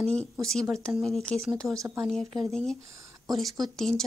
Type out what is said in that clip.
उसी बर्तन में लेके इसमें थोड़ा सा पानी ऐड कर देंगे और इसको 3-4।